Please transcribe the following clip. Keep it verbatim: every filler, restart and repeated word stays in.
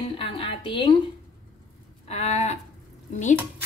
Ang ating uh, meat.